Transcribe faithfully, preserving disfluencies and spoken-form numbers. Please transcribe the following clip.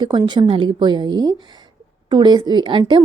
కొంచెం నలిగిపోయాయి. Two days అంటే.